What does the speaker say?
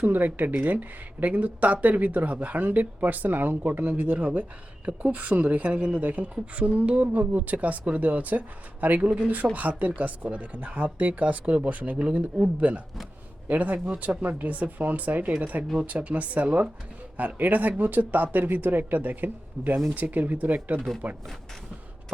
সুন্দর একটা ডিজাইন। এটা কিন্তু তাঁতের ভিতর হবে, 100% আড়ং কটনের ভিতর হবে। এটা খুব সুন্দর। এখানে কিন্তু দেখেন খুব সুন্দরভাবে হচ্ছে কাজ করে দেওয়া আছে। আর এগুলো কিন্তু সব হাতের কাজ করা, দেখেন হাতে কাজ করে বসানো, এগুলো কিন্তু উঠবে না। এটা থাকবে হচ্ছে আপনার ড্রেসের ফ্রন্ট সাইড, এটা থাকবে হচ্ছে আপনার সালোয়ার, আর এটা থাকবে হচ্ছে তাঁতের ভিতরে একটা দেখেন গ্রামীণ চেকের ভিতরে একটা দোপাট্টা।